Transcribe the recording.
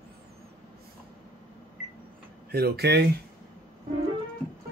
Hit OK.